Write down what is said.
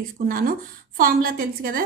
తీసుకున్నాను. ఫార్ములా తెలుసు కదా.